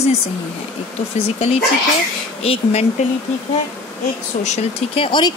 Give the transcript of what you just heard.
सही हैं। एक तो फिजिकली ठीक है, एक मेंटली ठीक है, एक सोशल ठीक है और एक।